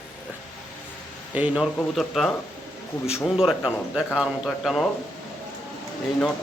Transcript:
এই নর কবুতরটা খুবই সুন্দর একটা নর, দেখার মতো একটা নর। এই নর।